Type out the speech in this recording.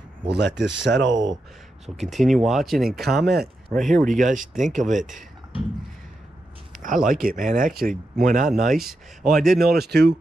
We'll let this settle. So continue watching and comment right here. What do you guys think of it? I like it, man. It actually went on nice. Oh, I did notice too,